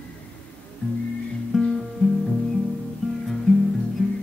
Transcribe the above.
(no speech)